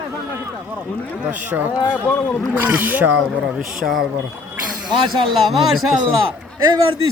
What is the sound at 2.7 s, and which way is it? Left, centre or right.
Speech, right.